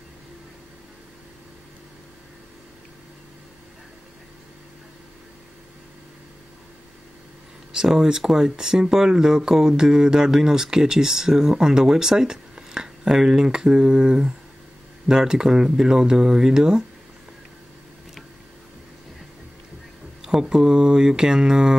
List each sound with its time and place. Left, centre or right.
7.7 s speech: centre
20.2 s speech: centre